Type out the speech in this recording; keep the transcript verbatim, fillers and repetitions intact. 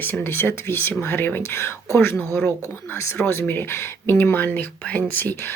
сімдесят вісім гривень. Кожного року у нас розміри мінімальних пенсій.